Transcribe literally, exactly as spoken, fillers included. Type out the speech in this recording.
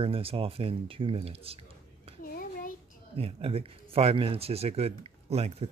Turn this off in two minutes. Yeah, right. Yeah, I think five minutes is a good length of